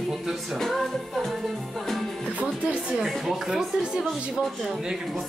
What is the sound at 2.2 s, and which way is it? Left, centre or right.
Music, right.